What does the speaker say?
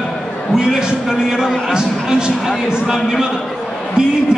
Wiilashu, dhallinyarada, anshaxa iyo islaamnimada diinta.